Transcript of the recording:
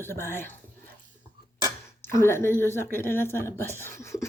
Sa bahay. Wala na yung sasakyan na nasa labas.